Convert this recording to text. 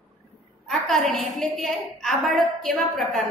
આકારણી એટલે કે આ બાળક કેવા પ્રકારનું.